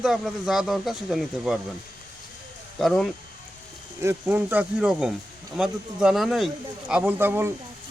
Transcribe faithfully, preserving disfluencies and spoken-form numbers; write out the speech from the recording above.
আপনাদের যা দরকার সেটা নিতে পারবেন, কারণ এ কোনটা কী রকম আমাদের তো জানা নেই, আবল তাবল।